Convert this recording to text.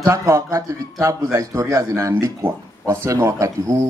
Nataka wakati vitabu za historia zinaandikwa waseme wakati huu.